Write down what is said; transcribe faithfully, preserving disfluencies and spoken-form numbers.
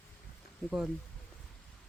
이건.